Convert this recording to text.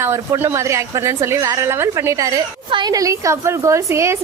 நான் ஒரு பொண்ணு மாதிரி ஆக்ட் பண்ணேன்னு சொல்லி வேற லெவல் பண்ணிட்டாரு. Finally couple goals. S.